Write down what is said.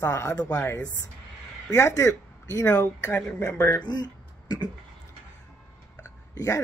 Thought otherwise. We have to, you know, kind of remember, you got